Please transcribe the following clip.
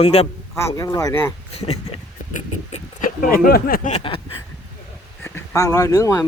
บิ่งแต่ ข้างจักร้อยแน่ ข้าง 100 ว่า